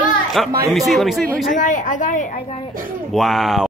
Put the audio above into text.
Oh, let me see, let me see, let me see. I got it, I got it, I got it. Wow.